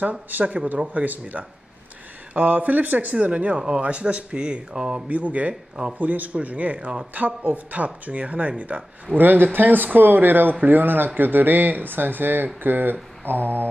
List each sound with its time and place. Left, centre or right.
0.0 s speech: right
3.5 s speech: right
5.5 s speech: centre
5.9 s speech: right
9.1 s speech: right